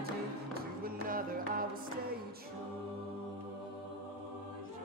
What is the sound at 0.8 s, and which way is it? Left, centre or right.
Music, centre.